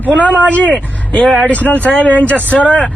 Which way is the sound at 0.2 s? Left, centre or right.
Left.